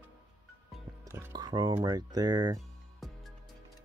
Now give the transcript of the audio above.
The chrome right there.